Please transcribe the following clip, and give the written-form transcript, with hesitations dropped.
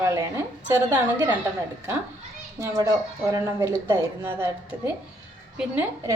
സവാളയാണ്. ചെറുതാണെങ്കിൽ രണ്ടെണ്ണം എടുക്കാം. ഞാൻ ഇവിടെ ഒരെണ്ണം വലുതായിരുന്നു, അതെടുത്തത്. പിന്നെ.